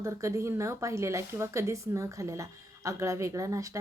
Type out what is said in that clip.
तर कधीही न पाहिलेला किंवा कधीच न खाल्लेला आगळा वेगळा नाश्ता.